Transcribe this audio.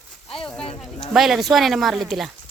बैलाने सोन्याने मारले तिला.